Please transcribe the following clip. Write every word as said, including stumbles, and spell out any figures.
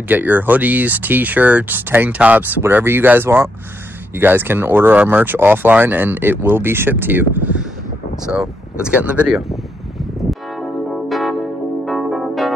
Get your hoodies, t-shirts, tank tops, whatever you guys want. You guys can order our merch offline and it will be shipped to you. So let's get in the video.